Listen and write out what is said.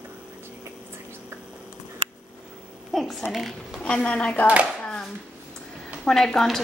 Thanks, honey. And then I got, when I'd gone to